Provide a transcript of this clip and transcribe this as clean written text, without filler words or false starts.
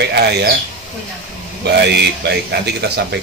ya. Baik, baik. Nanti kita sampaikan.